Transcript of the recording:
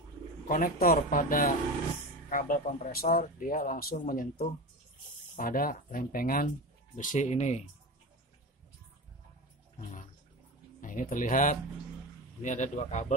Konektor pada kabel kompresor dia langsung menyentuh pada lempengan besi ini. Nah, ini terlihat ini ada dua kabel.